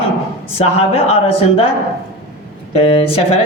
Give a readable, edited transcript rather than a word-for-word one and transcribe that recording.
Sahabe arasında sefere.